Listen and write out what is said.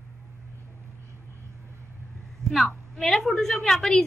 Now मेरा Photoshop यहाँ पर।